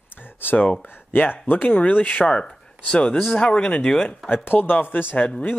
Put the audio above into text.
So yeah, looking really sharp. So this is how we're gonna do it. I pulled off this head really